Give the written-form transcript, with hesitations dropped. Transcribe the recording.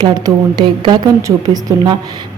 మాట్లాడుతూ ఉంటే గగన్ చూపిస్తున్న.